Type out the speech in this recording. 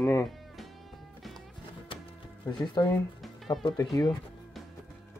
Pues sí, está bien, está protegido.